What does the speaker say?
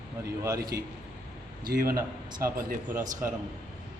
మరియు వారికి జీవన సాఫల్య పురస్కారం.